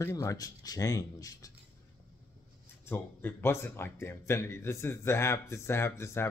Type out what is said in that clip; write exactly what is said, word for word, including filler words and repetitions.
Pretty much changed. So it wasn't like the infinity. This is the half, this the half, this half.